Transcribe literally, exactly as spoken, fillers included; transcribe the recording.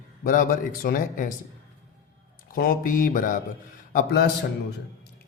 બરાબર એકસો ને એંસી. ખૂણો પી બરાબર, આ પ્લસ છન્નું છે.